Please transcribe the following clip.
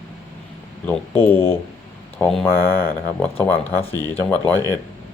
หลวงปู่ ทองมานะครับ วัดสว่างท่าสีจังหวัดร้อยเอ็ด